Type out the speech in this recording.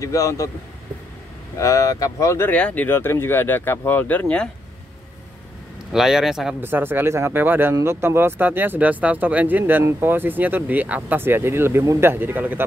Juga untuk cup holder ya, di door trim juga ada cup holdernya. Layarnya sangat besar sekali, sangat mewah. Dan untuk tombol startnya sudah start stop engine dan posisinya tuh di atas ya, jadi lebih mudah. Jadi kalau kita